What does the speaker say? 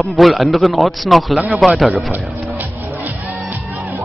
Wohl anderenorts noch lange weitergefeiert.